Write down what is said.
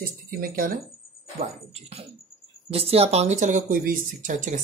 स्थिति में क्या लें, बायोलॉजिस्ट, जिससे आप आगे चलकर कोई भी शिक्षा।